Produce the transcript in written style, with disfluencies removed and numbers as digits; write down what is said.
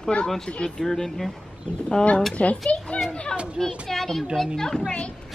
Put a bunch of good dirt in here. Oh, okay. They can help me, Daddy, with the rake.